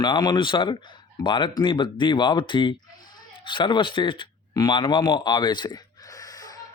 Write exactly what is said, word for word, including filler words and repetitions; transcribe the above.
નામ અનુસાર ભારતની બધી વાવથી સર્વશ્રેષ્ઠ માનવામાં આવે છે.